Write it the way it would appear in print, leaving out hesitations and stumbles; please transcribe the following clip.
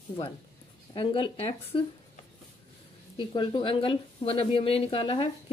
1। Angle X equal to angle 1 अभी हमने निकाला है।